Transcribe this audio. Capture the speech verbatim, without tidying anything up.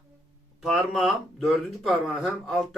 Parmağım, dördüncü parmağım hem alt.